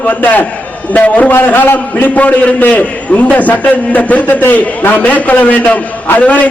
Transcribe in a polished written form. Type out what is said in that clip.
வந்த இந்த ஒரு மாத காலம் விழிப்போடு இருந்து இந்த திருத்தத்தை நாம் மேற்கொள்ள வேண்டும். அதுவரை.